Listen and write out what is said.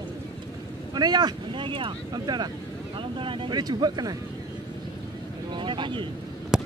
ᱚᱱᱮ ᱭᱟ᱾ ᱟᱞᱚᱢ ᱫᱟᱹᱲᱟ᱾ ᱟᱞᱚᱢ ᱫᱟᱹᱲᱟ, ᱩᱱᱤ ᱪᱩᱵᱟᱹᱜ ᱠᱟᱱᱟᱭ᱾